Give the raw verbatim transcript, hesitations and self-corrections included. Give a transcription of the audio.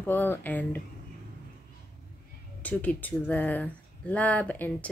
And took it to the lab and.